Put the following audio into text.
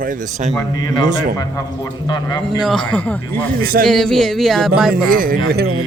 Pray the same วันนี้เราได้ Muslim. มาทำบุญต้อนรับปี No. ใหม่ถือว่า เป็น You do the same Muslim. Yeah, we are Your bum in the Bible. air and your head on the